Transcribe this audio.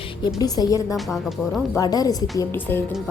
எப்படி செய்யறது தான் பார்க்க போகிறோம். வடை ரெசிபி எப்படி செய்யறதுன்னு.